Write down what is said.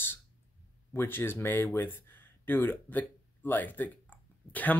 Which is made with, dude, the chemical.